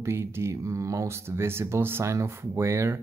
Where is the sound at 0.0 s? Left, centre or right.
Right.